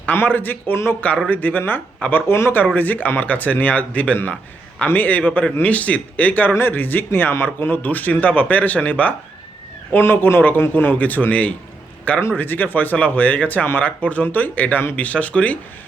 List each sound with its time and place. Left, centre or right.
0.3 s speech: left
2.7 s speech: left
6.5 s speech: left
9.9 s speech: left